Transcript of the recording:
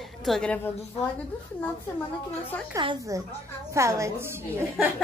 Tô gravando o vlog do final de semana aqui na sua casa. Fala, tia.